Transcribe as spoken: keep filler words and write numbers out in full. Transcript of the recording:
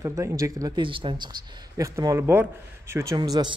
Injektorlar tez ishdan chiqish ehtimoli bor. Shuning uchun biz.